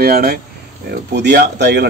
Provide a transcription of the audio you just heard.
പുതിയ തൈകൾ.